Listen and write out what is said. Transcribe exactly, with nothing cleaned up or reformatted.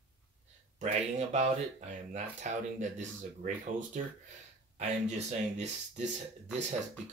bragging about it. I am not touting that this is a great holster. I am just saying this this this has become.